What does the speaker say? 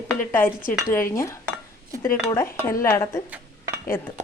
ഇതിലിട്ട് അരിച്ചിട്ട് കഴിഞ്ഞാൽ ഇത്തിരി കൂടെ എല്ലായിടത്തും എത്തും.